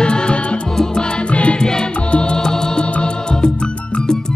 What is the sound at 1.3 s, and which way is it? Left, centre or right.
Music, left.